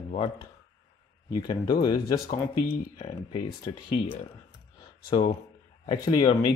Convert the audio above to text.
What you can do is just copy and paste it here. So actually you're